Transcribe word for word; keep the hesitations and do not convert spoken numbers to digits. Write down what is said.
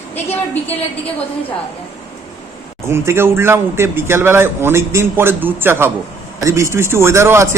দেখি আবার বিকেলের দিকে কোথায় যাওয়া যায়। ঘুম থেকে উঠলাম, উঠে বিকেলবেলায় অনেক দিন পরে দুধ চা খাবো। আজ বৃষ্টি বৃষ্টি ওয়েদারও আছে।